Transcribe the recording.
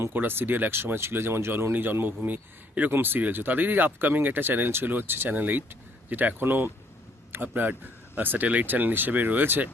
করা সিরিয়াল একসময় ছিল, যেমন জননী জন্মভূমি, এরকম সিরিয়াল ছিল। তাদেরই আপকামিং একটা চ্যানেল ছিল হচ্ছে চ্যানেল 8, যেটা এখনও আপনার স্যাটেলাইট চ্যানেল হিসেবে রয়েছে।